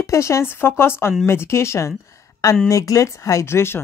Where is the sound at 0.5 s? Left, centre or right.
Left.